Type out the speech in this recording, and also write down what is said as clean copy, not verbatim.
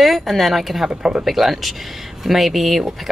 And then I can have a proper big lunch. Maybe we'll pick